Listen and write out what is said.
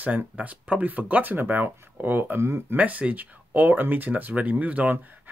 Sent that's probably forgotten about, or a message or a meeting that's already moved on.